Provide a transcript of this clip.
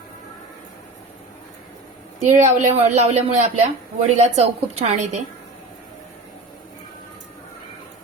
तीळ लावल्यामुळे आपल्या वडीला चव खूप छान येते.